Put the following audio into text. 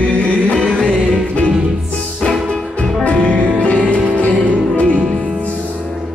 Ik niets, ik niets.